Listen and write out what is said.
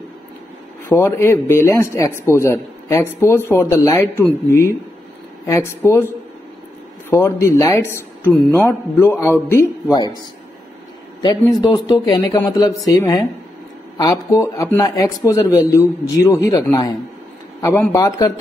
For a balanced exposure, expose for the light to be expose for the lights to not blow out the whites. That means दोस्तों कहने का मतलब same है, आपको अपना exposure value 0 ही रखना है। अब हम बात करते